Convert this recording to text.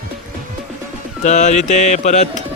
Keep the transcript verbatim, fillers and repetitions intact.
तर इथे परत.